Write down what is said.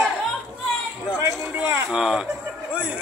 Ah.